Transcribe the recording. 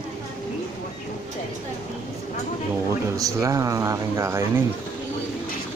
Noodles lang ang aking kakainin.